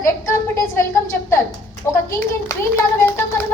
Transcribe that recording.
Red carpet వేసి welcome చెప్తారు. ఒక king and queen లాగా welcome మనం.